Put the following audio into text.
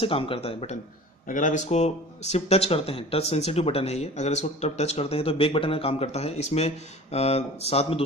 से काम करता है बटन। अगर आप इसको सिर्फ टच करते हैं, touch sensitive button है ये, अगर इसको टच करते हैं तो बैक बटन का काम करता है। इसमें साथ में।